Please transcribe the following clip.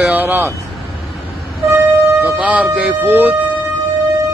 سيارات قطار ديفوت.